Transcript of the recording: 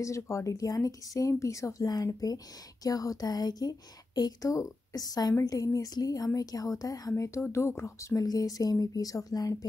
Is recorded. यानी कि same piece of land पे क्या होता है कि एक तो साइमल्टेनियसली हमें क्या होता है, हमें तो दो क्रॉप्स मिल गए same he piece of land पे।